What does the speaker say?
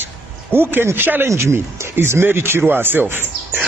Who can challenge me is Mary Chirwa herself.